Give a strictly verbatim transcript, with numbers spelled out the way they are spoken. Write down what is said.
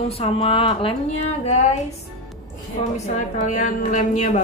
Sama lemnya, guys. Kalau misalnya kalian lemnya.